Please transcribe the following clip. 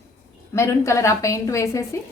Maroon colour ఆ paint వేసేసి.